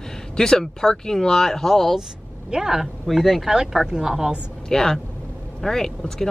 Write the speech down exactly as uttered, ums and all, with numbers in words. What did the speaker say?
Do some parking lot hauls. Yeah. What do you think? I like parking lot hauls. Yeah. All right, let's get